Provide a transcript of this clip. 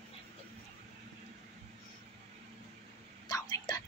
Thầu thành thật.